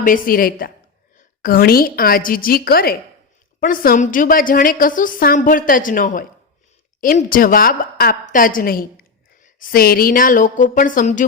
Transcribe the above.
બેસી રહેતા. ઘણી આજીજી કરે પણ સમજુબા જાણે કશું સાંભળતા જ ન હોય એમ જવાબ આપતા જ નહીં. શેરીના લોકો પણ સમજુ.